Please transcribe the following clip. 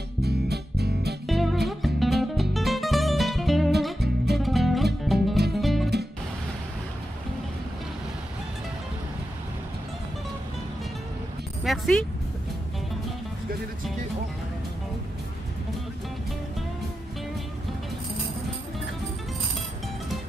Merci. J'ai gagné le ticket. Oh.